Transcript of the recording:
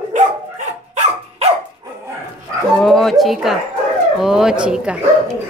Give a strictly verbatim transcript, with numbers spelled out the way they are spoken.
Oh, chica. Oh, chica.